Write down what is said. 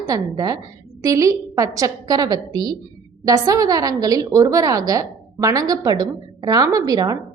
தந்த திலீபச்சக்கரவர்த்தி. தசாவதாரங்களில் ஒருவராக வணங்கப்படும் ராமபிரான்.